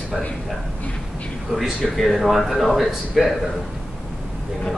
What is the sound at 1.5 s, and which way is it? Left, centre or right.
Speech, centre.